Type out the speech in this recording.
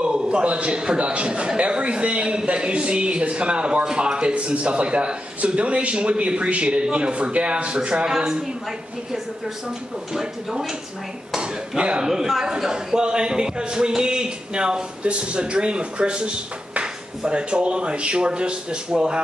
Budget production. Everything that you see has come out of our pockets and stuff like that. So donation would be appreciated, you know, for gas, for traveling. Asking, like, because if there's some people who'd like to donate tonight, Yeah. Absolutely. I would donate. Well, and because we need, now, this is a dream of Chris's, but I told him, I assured this will happen.